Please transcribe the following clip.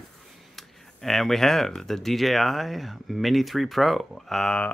And we have the DJI Mini 3 Pro.